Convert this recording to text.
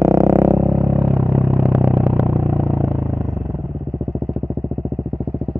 (no speech)